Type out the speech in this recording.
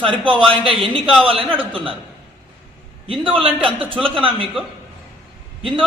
సరిపోవా, ఇంకా ఎన్ని కావాలని అడుగుతున్నారు. హిందువులంటే అంత చులకనా మీకు? హిందువులు.